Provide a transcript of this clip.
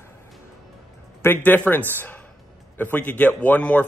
Big difference. If we could get one more